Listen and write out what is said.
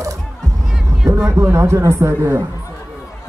You're not going on genocide there.